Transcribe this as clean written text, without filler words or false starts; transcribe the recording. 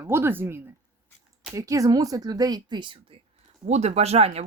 Будуть зміни, які змусять людей йти сюди. Буде бажання.